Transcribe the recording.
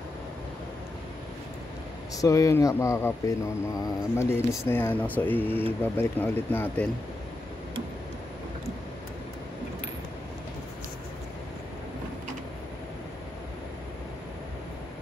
So yun nga mga kape, no, malinis na yan, no? So ibabalik na ulit natin.